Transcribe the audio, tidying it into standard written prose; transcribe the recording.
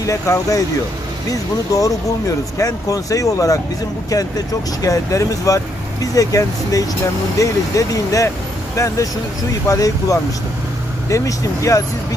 Ile kavga ediyor. Biz bunu doğru bulmuyoruz. Kent Konseyi olarak bizim bu kentte çok şikayetlerimiz var. Biz de kendisinde hiç memnun değiliz dediğinde ben de şu ifadeyi kullanmıştım. Demiştim ki ya siz bir